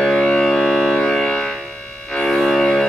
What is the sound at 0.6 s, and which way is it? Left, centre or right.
Organ, centre.